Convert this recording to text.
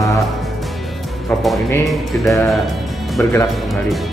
Teropong ini tidak bergerak kembali.